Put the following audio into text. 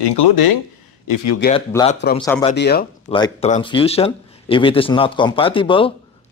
Including if you get blood from somebody else, like transfusion, if it is not compatible,